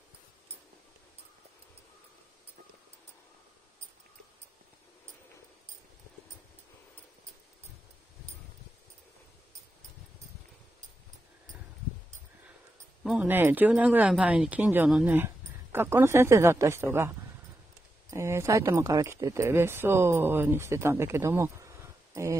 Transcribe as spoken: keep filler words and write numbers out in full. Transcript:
もうね、じゅうねんぐらい前に近所のね、学校の先生だった人が、えー、埼玉から来てて別荘にしてたんだけども、えー